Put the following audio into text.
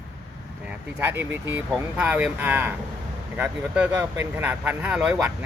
นะครับที่ชาร์จ MPPT ผง PMR นะครับอินเวอร์เตอร์ก็เป็นขนาด 1,500 วัตต์